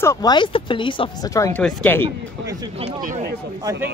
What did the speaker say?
Why is the police officer trying to escape? I think.